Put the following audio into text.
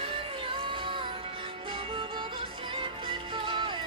너무 보고 싶을 거야.